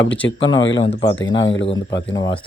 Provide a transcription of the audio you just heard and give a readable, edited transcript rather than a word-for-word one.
அப்படி செக் பண்ண வகையில் வந்து பார்த்திங்கன்னா அவங்களுக்கு வந்து பார்த்திங்கன்னா வாஸ்து.